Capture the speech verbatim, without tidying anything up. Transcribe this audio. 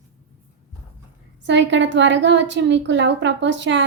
So ఇక్కడ త్వరగా వచ్చి మీకు లవ్ ప్రపోజ్ చేయాలి.